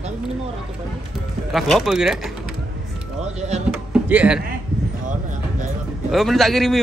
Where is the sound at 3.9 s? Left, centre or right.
Centre.